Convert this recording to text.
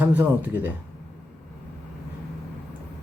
3승은 어떻게 돼?